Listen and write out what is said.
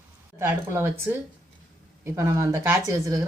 அடுப்பில் வச்சு இப்போ நம்ம அந்த காய்ச்சி வச்சுருக்கிற.